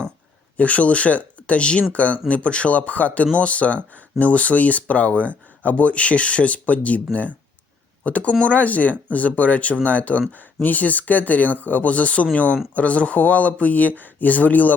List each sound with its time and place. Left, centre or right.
0.5 s speech: left